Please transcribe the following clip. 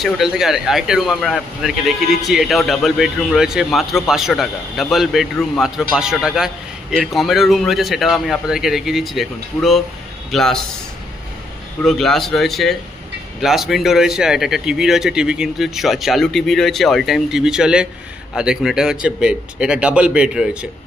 Hotel থেকে আরেকটা room আমরা আপনাদেরকে দেখিয়ে দিচ্ছি, এটাও ডাবল বেডরুম রয়েছে, মাত্র 500 টাকা। ডাবল বেডরুম মাত্র 500 টাকা। এর কমেরও রুম রয়েছে, সেটাও আমি আপনাদেরকে দেখিয়ে দিচ্ছি। দেখুন পুরো গ্লাস রয়েছে, গ্লাস উইন্ডো রয়েছে। আর এটা একটা টিভি রয়েছে, টিভি কিন্তু চালু টিভি রয়েছে, all time TV চলে। আর দেখুন এটা হচ্ছে বেড, এটা ডাবল বেড রয়েছে।